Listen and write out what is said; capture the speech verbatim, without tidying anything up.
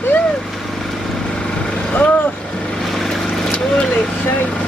Oh, holy shite.